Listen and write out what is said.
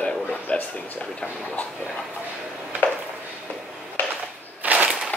I order the best things every time we go somewhere.